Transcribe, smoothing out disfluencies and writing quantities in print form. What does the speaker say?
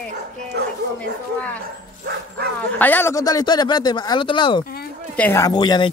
Que le comenzó a Allá lo contó la historia, espérate, al otro lado. Que esa bulla de.